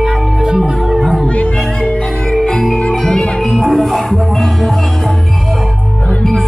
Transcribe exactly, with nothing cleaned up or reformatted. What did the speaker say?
Di hari ini.